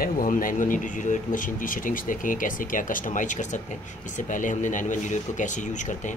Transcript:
वो हम 9108 मशीन की सेटिंग्स देखेंगे, कैसे क्या कस्टमाइज कर सकते हैं। इससे पहले हमने 9108 को कैसे यूज करते हैं।